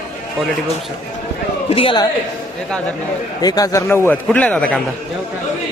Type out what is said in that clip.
Quality बघू शकता. किती गेला? 1090. 1090. कुठला आहे दादा कांदा?